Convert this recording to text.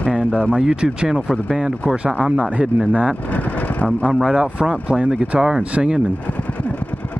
And my YouTube channel for the band, of course, I'm not hidden in that. I'm right out front playing the guitar and singing and